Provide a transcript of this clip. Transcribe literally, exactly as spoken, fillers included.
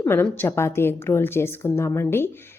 మనం chapati egg role చేసుకుందామండి.